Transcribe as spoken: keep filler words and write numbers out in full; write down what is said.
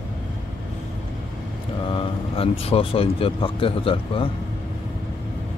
자, 안 추워서 이제 밖에서 잘 거야.